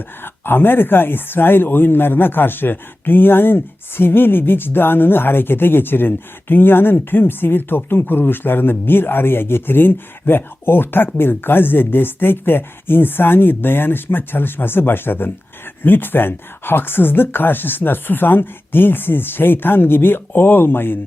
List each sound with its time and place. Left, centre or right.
0.2 s speech: left